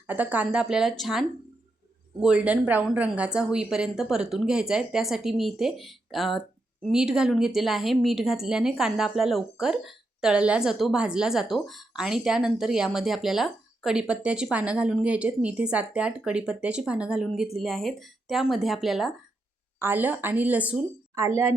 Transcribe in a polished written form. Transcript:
आता कांदा आपल्याला छान गोल्डन ब्राऊन रंगाचा होईपर्यंत परतून घ्यायचा आहे. त्यासाठी मी इथे मीठ घालून घेतलेलं आहे. मीठ घातल्याने कांदा आपला लवकर तळला जातो, भाजला जातो. आणि त्यानंतर यामध्ये आपल्याला कढीपत्त्याची पानं घालून घ्यायची आहेत. मी इथे 7 ते 8 कढीपत्त्याची पानं घालून घेतलेली आहेत. त्यामध्ये आपल्याला आलं आणि लसूण, आलं.